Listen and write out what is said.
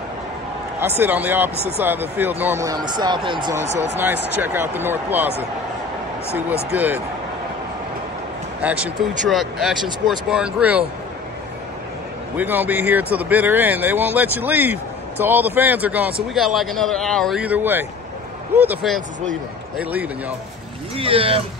I sit on the opposite side of the field normally on the south end zone, so it's nice to check out the North Plaza, see what's good. Action Food Truck, Action Sports Bar and Grill. We're gonna be here till the bitter end. They won't let you leave till all the fans are gone, so we got like another hour either way. Woo, the fans is leaving. They leaving, y'all. Yeah.